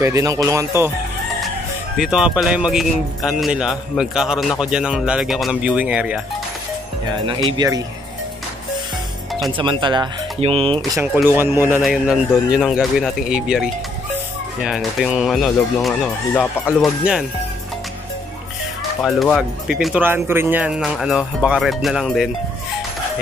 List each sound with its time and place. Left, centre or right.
0.0 s speech: centre
2.0 s speech: centre
7.1 s speech: centre
9.6 s speech: centre
10.8 s speech: centre
19.0 s speech: centre